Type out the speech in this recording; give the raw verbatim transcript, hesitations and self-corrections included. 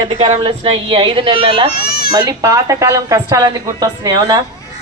అధికారంలో వచ్చిన ఈ ఐదు నెలల మళ్ళీ పాతకాలం కష్టాలన్నీ గుర్తొస్తున్నాయి, అవునా?